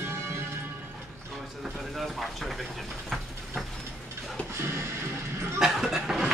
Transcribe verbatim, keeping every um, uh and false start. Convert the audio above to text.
So, ist das, das Match weg.